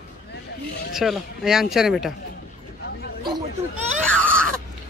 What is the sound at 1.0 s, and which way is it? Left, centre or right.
Speech, centre.